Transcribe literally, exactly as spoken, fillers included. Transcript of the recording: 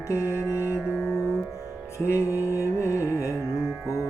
ತೆರೆದು ಸೇವೆಯನ್ನು.